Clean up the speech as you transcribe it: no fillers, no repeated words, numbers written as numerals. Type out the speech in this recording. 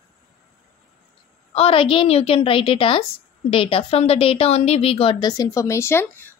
Or again you can write it as data. From the data only we got this information.